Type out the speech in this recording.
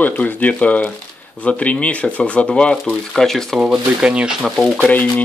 То есть где-то за 3 месяца, за 2, то есть качество воды, конечно, по Украине.